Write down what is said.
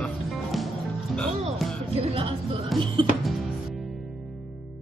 ¿Cómo? ¿Por qué me lavas todavía?